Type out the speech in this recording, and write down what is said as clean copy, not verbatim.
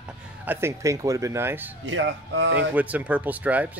I think pink would have been nice. Yeah. Pink with some purple stripes.